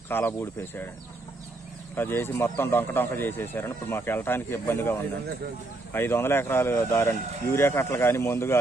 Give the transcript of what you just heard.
కాలబూడిపేసాడండి. అట్లా చేసి మొత్తం డొంక డొంక చేసేసారండి. ఇప్పుడు మాకు వెళ్ళటానికి ఇబ్బందిగా ఉందండి. 500 ఎకరాలు దారండి. యూరియా కట్టలు కానీ మందు.